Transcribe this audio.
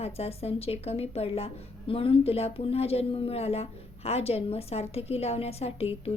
संचय कमी पडला म्हणून तुला पुन्हा जन्म मिळाला. हा जन्म सार्थकी लावण्यासाठी तू.